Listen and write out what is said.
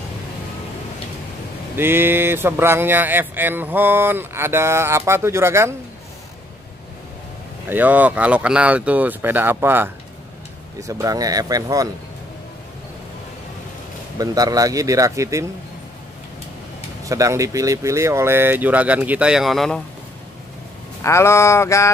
Di seberangnya FN Hon ada apa tuh juragan? Ayo kalau kenal itu sepeda apa? Di seberangnya FN Hon. Bentar lagi dirakitin. Sedang dipilih-pilih oleh juragan kita yang onono. Halo.